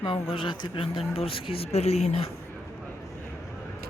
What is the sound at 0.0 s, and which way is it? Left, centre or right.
Speech, left.